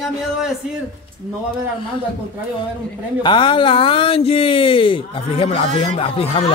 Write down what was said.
Miedo a decir, no va a haber Armando, al contrario, va a haber un premio. ¡A la Angie! Aflijámosla, aflijámosla, aflijámosla.